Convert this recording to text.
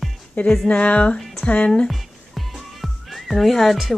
It is now 10 and we had to